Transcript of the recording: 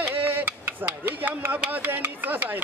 സരിഗമ പദനി.